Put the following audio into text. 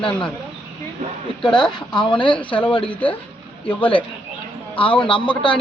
అన్నారు. ఇక్కడ ఆమెనే సెలవు అడిగితే ఇవ్వలే. ఆమె నమ్మకటానికి.